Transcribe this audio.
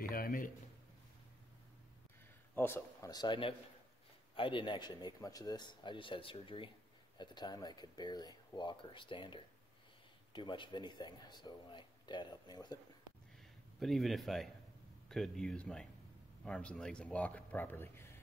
See how I made it. Also, on a side note, I didn't actually make much of this. I just had surgery. At the time, I could barely walk or stand or do much of anything, so my dad helped me with it. But even if I could use my arms and legs and walk properly,